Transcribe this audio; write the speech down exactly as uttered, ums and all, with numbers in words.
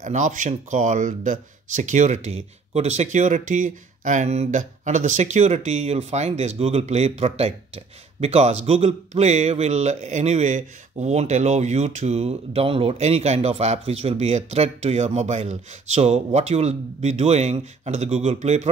an option called security. Go to security, and under the security you'll find this Google Play Protect, because Google Play will anyway won't allow you to download any kind of app which will be a threat to your mobile. So what you will be doing under the Google Play